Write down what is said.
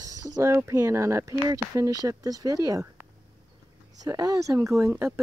Slow pan on up here to finish up this video. So as I'm going up